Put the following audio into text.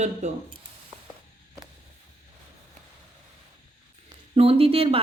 14। নন্দীদের।